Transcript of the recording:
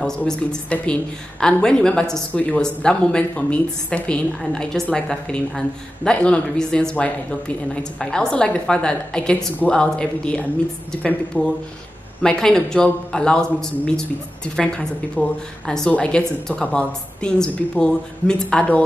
I was always going to step in. And when he went back to school, it was that moment for me to step in, and I just like that feeling. And that is one of the reasons why I love being a 9 to 5. I also like the fact that I get to go out every day and meet different people. My kind of job allows me to meet with different kinds of people, and so I get to talk about things with people, meet adults.